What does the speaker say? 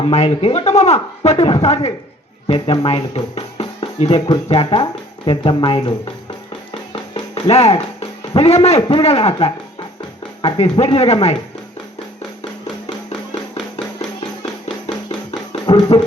అమ్మాయిలకి. కొట్టు మామ, కొట్టు, ఇప్పుడు స్టార్ట్ చేయి. పెద్ద అమ్మాయిలకు ఇదే కుర్చాట. పెద్దమ్మాయిలు లే తిరగమ్మాయి, తిరగాలి అట్లా అట్లా స్పీడ్ తిరగమ్మాయి. కుర్చీ.